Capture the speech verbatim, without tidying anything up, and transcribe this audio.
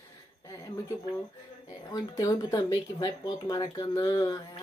É, é muito bom. É, ônibus, tem ônibus também que vai para o Alto Maracanã.